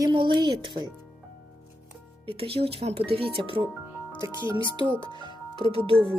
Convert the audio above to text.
Молитви. І дають вам, подивіться, про такий місток пробудову.